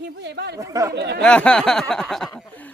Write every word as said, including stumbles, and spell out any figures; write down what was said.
ทีมผู้ใหญ่บ้านเลยทั้งทีมเลยนะ